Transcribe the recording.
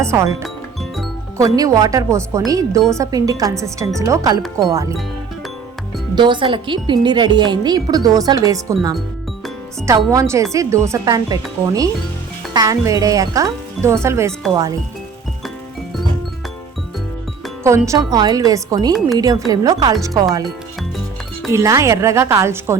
Salt, కొన్ని water పోసుకొని దోశ పిండి కన్సిస్టెన్సీలో కలుపుకోవాలి. దోశలకి పిండి రెడీ అయింది. ఇప్పుడు దోశలు వేసుకుందాం. స్టవ్ ఆన్ చేసి దోశ ప్యాన్ పెట్టుకొని ప్యాన్ వేడయ్యాక దోశలు వేసుకోవాలి. కొంచెం ఆయిల్ వేసుకొని మీడియం ఫ్లేమ్లో కాల్చుకోవాలి. ఇలా ఎర్రగా కాల్చుకొని.